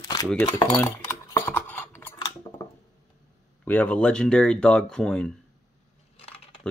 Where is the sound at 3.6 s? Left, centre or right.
Centre.